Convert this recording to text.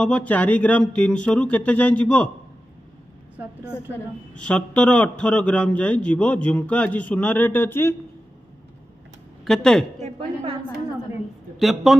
ହେବ 4 ଗ୍ରାମ 300ରୁ କେତେ ଯାଏଁ ଯିବ? 17-18 ଗ୍ରାମ ଯାଏଁ ଯିବ ଝୁମକା। ଆଜି ସୁନା ରେଟ୍ ଅଛି କେତେ? 53।